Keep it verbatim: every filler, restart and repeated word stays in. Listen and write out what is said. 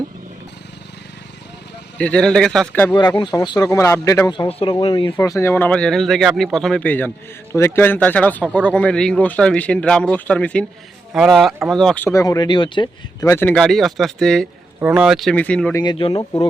যে চ্যানেলটাকে সাবস্ক্রাইব করে রাখুন, সমস্ত রকমের আপডেট এবং সমস্ত রকমের ইনফরমেশন যেমন আমার চ্যানেল থেকে আপনি প্রথমে পেয়ে যান। তো দেখতে পাচ্ছেন, তাছাড়াও সকল রকমের ring roaster machine, drum roaster machine আমরা আমাদের ওয়ার্কশপে এখন রেডি হচ্ছে। দেখতে পাচ্ছেন, গাড়ি আস্তে আস্তে রওনা হচ্ছে মেশিন লোডিংয়ের জন্য পুরো।